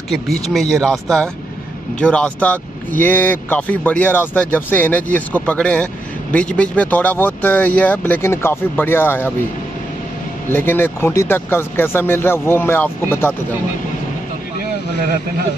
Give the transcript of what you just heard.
के बीच में ये रास्ता है, जो रास्ता ये काफ़ी बढ़िया रास्ता है। जब से NH इसको पकड़े हैं, बीच बीच में थोड़ा बहुत ये है, लेकिन काफ़ी बढ़िया है अभी। लेकिन खूंटी तक कैसा मिल रहा है वो मैं आपको बताता जाऊँगा।